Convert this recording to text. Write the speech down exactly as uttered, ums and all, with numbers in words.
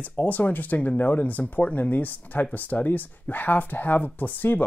It's also interesting to note, and it's important in these type of studies, you have to have a placebo.